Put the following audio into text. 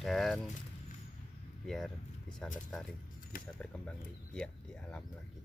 Dan biar bisa lestari, bisa berkembang biak di alam lagi.